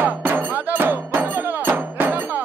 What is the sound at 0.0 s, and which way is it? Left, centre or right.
Music, right.